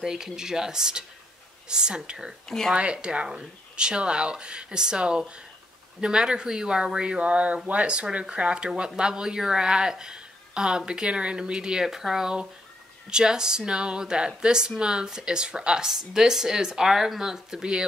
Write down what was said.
They can just center, quiet down, chill out. And so no matter who you are, where you are, what sort of craft or what level you're at, beginner, intermediate, pro, just know that this month is for us. This is our month to be